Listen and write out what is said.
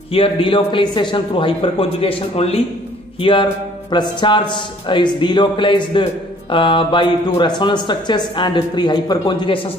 Here delocalization through hyperconjugation only. Here plus charge is delocalized by two resonance structures and three hyperconjugation.